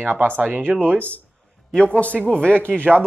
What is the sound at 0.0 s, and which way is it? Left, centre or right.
Speech, right.